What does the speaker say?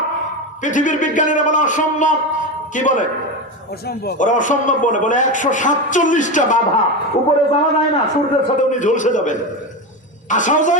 পৃথিবীর বিজ্ঞানীরা বলে অসম্ভব। কি বলে? অসম্ভব। ওরা অসম্ভব বলে, বলে 147টা বাধা, উপরে যাওয়া যায় না, সূর্যের সাথে উনি ঝলসে যাবেন, আসাও যায়।